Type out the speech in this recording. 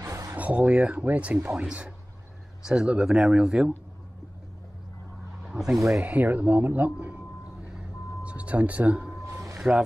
Haulier waiting point. So there's a little bit of an aerial view. I think we're here at the moment, look. So it's time to drive.